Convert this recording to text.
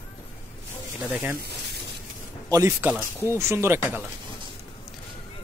এটা দেখেন olive colour, খুব সুন্দর একটা কালার।